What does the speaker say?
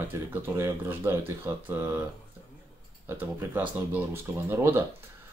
Матери, которые ограждают их от этого прекрасного белорусского народа.